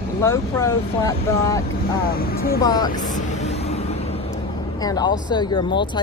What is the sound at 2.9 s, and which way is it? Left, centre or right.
Vehicle, left.